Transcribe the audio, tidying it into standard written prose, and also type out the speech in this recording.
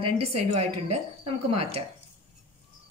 രണ്ട് സൈഡും ആയിട്ടുണ്ട്. നമുക്ക് മാറ്റാം.